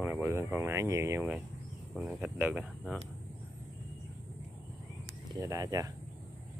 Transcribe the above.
Con này bự hơn con nãy nhiều nha mọi người. Con này thịt được nè, đó. Chưa đã chưa.